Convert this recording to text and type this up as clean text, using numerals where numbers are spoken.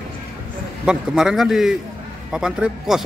Bang, kemarin kan di Papan Trip kosong.